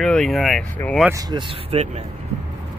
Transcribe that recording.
Really nice. And watch this fitment.